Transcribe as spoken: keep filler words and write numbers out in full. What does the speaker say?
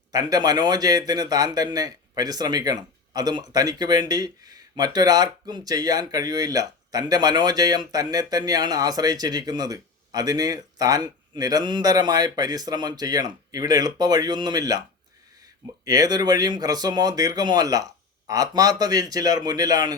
തന്റെ മനോജയത്തിന് താൻ തന്നെ പരിശ്രമിക്കണം. അത് തനിക്ക് വേണ്ടി മറ്റൊരാൾക്കും ചെയ്യാൻ കഴിയുകയില്ല. തന്റെ മനോജയം തന്നെ തന്നെയാണ് ആശ്രയിച്ചിരിക്കുന്നത്. അതിന് താൻ നിരന്തരമായ പരിശ്രമം ചെയ്യണം. ഇവിടെ എളുപ്പ വഴിയൊന്നുമില്ല. ഏതൊരു വഴിയും ഹ്രസ്വമോ ദീർഘമോ അല്ല. ആത്മാർത്ഥതയിൽ ചിലർ മുന്നിലാണ്.